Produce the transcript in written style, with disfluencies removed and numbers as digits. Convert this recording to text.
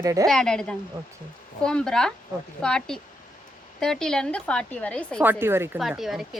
Padded தாங்க. Foam பிரா 40, 30லேருந்து 40 வரை சைஸ். 40 வரைக்கும். 40 வரைக்கும்.